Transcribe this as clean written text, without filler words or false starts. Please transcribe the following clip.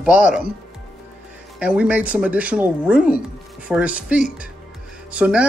Bottom, and we made some additional room for his feet. So now